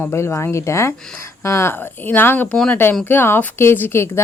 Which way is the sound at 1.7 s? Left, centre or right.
Left.